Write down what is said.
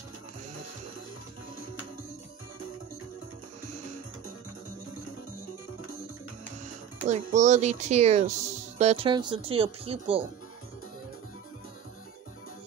Like bloody tears that turns into a pupil. Yeah.